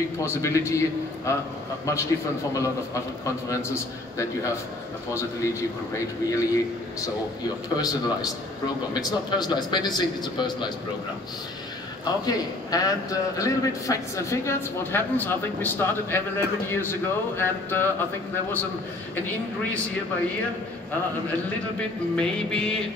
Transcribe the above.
Possibility, much different from a lot of other conferences, that you have a possibility to create really so your personalized program. It's not personalized medicine, it's a personalized program. Okay, and a little bit facts and figures. What happens? I think we started 11 years ago, and I think there was an increase year by year, a little bit maybe.